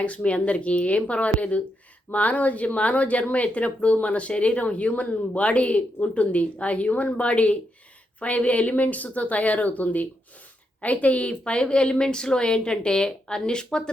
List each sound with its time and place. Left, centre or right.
0.0 s a woman's voice: left